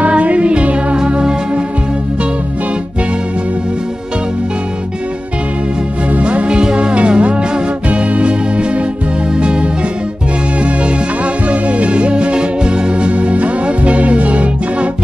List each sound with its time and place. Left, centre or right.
0.0 s music: right
0.9 s music: right
6.1 s music: right
11.4 s music: right
13.1 s music: right